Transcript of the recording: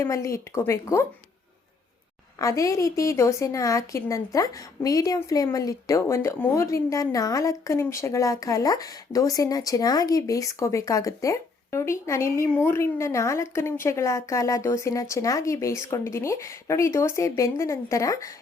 ಫ್ಲೇಮಲ್ಲಿ ಇಟ್ಕೋಬೇಕು. ಅದೇ ರೀತಿ ದೋಸೆನ ಹಾಕಿದ ನಂತರ ಮೀಡಿಯಮ್ ಫ್ಲೇಮಲ್ಲಿಟ್ಟು ಒಂದು 3ರಿಂದ 4 ನಿಮಿಷಗಳ ಕಾಲ ದೋಸೆನ ಚೆನ್ನಾಗಿ ಬೇಯಿಸ್ಕೋಬೇಕಾಗುತ್ತೆ. ನೋಡಿ, ನಾನಿಲ್ಲಿ 3ರಿಂದ 4 ನಿಮಿಷಗಳ ಕಾಲ ದೋಸೆನ ಚೆನ್ನಾಗಿ ಬೇಯಿಸ್ಕೊಂಡಿದ್ದೀನಿ. ನೋಡಿ, ದೋಸೆ ಬೆಂದ ನಂತರ.